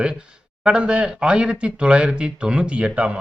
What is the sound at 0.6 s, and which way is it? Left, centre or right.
A man's voice, centre.